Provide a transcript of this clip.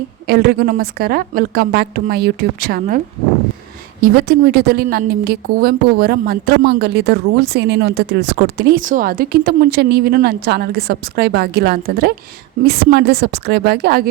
ಎಲ್ರಿಗೂ ನಮಸ್ಕಾರ. Welcome back to my YouTube channel. ಇವತ್ತಿನ ವಿಡಿಯೋದಲ್ಲಿ ನಾನು ನಿಮಗೆ ಕುವೆಂಪು ಅವರ ಮಂತ್ರಮಾಂಗಲ್ಯದ ರೂಲ್ಸ್ ಏನೇನು ಅಂತ ತಿಳಿಸ್ಕೊಡ್ತೀನಿ. ಸೊ ಅದಕ್ಕಿಂತ ಮುಂಚೆ ನೀವಿನ್ನೂ ನನ್ನ ಚಾನಲ್ಗೆ ಸಬ್ಸ್ಕ್ರೈಬ್ ಆಗಿಲ್ಲ ಅಂತಂದರೆ ಮಿಸ್ ಮಾಡದೆ ಸಬ್ಸ್ಕ್ರೈಬ್ ಆಗಿ, ಹಾಗೆ.